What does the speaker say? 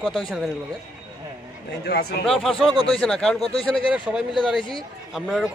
কথা হইছে না তাদের লগে? আমরা পার্সোনাল কথা হইছে না, কারণ কথা হইছে না কেন, সবাই মিলে দাঁড়াইছি, আপনারা।